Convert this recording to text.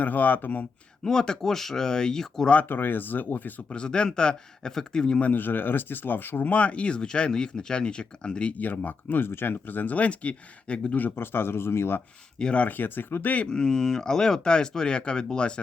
Енергоатомом. Ну а також їх куратори з Офісу президента, ефективні менеджери Ростислав Шурма і, звичайно, їх начальничок Андрій Єрмак. Ну і, звичайно, президент Зеленський, якби дуже проста, зрозуміла ієрархія цих людей. Але от та історія, яка відбулася.